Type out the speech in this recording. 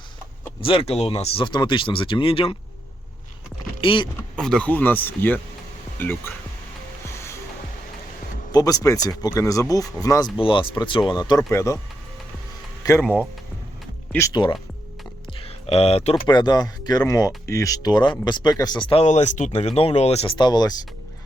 Дзеркало у нас з автоматичним затемнінням. І в даху в нас є люк. По безпеці, поки не забув, в нас була спрацьована торпеда, кермо і штора. Торпеда, кермо і штора. Безпека вся ставилась, тут не відновлювалася, ставилась.